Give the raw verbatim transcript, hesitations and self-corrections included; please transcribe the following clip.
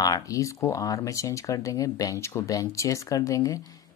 Are, is को are में change कर देंगे, बेंच को बेंचेस कर देंगे।